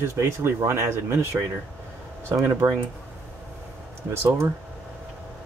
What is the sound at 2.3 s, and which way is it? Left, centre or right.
Speech, right.